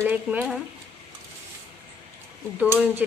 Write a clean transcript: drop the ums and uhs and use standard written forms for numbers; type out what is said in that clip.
एक में हम 2 इंच।